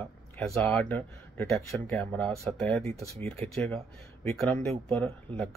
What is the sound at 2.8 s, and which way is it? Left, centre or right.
Speech, right.